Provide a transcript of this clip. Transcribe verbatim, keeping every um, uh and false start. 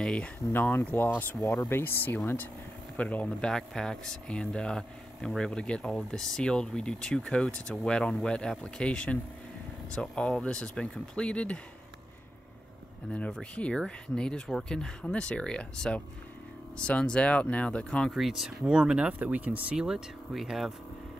A non-gloss water-based sealant. We put it all in the backpacks, and uh, then we're able to get all of this sealed. We do two coats. It's a wet-on-wet application. So all of this has been completed. And then over here, Nate is working on this area. So sun's out now, the concrete's warm enough that we can seal it. We have